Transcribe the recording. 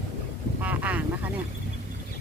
ปลาอ่างนะคะเนี่ย